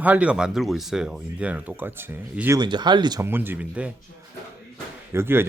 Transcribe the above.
할리가 만들고 있어요. 인디안이랑 똑같이. 이 집은 이제 할리 전문집인데 여기가 이제